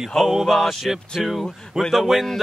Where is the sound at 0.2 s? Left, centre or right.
Centre.